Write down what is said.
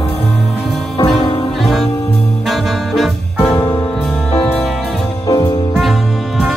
(no speech)